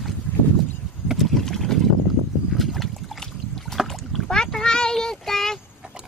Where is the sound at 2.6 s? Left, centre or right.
Centre.